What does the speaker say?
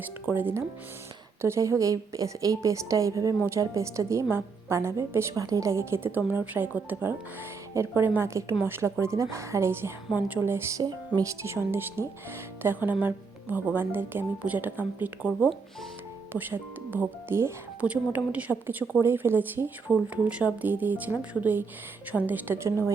করে দিলাম। তো যাই হোক, এই পেস্টটা এইভাবে মোচার পেস্টটা দিয়ে মা বানাবে, বেশ ভালোই লাগে খেতে, তোমরাও ট্রাই করতে পারো। এরপরে মাকে একটু মশলা করে দিলাম। আর এই যে মন চলে এসছে মিষ্টি সন্দেশ নিয়ে। তো এখন আমার ভগবানদেরকে আমি পূজাটা কমপ্লিট করব প্রসাদ ভোগ দিয়ে। পুজো মোটামুটি সব কিছু করেই ফেলেছি, ফুল টুল সব দিয়ে দিয়েছিলাম, শুধু এই সন্দেশটার জন্য।